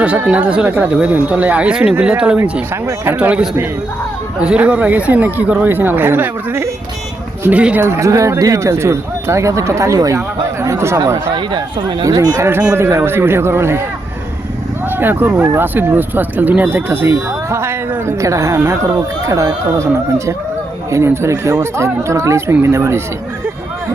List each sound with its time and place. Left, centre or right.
0.0 s speech: centre
2.4 s speech: right
3.2 s speech: centre
7.8 s speech: right
11.3 s speech: right
12.0 s speech: right
12.7 s speech: right
14.9 s speech: right